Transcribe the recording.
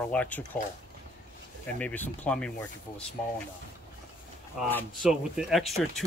Electrical and maybe some plumbing work if it was small enough. So with the extra 2